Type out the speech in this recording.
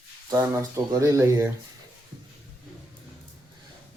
ચા નાસ્તો કરી લઈએ.